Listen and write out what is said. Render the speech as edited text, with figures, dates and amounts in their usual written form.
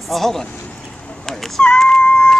Oh, hold on. All right, let's see.